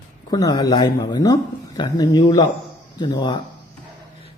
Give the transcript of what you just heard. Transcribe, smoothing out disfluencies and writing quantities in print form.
ခုနက line မှာပဲနော်ဒါနှစ်မျိုးလောက်ကျွန်တော်က။